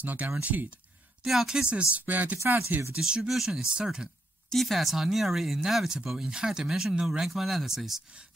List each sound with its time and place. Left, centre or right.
0.0 s speech: right
1.2 s speech: centre
1.6 s speech: centre
2.0 s speech: right
3.0 s speech: centre
4.5 s speech: centre